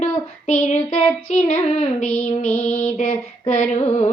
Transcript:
తిరుకచ్చి నంబి మీద.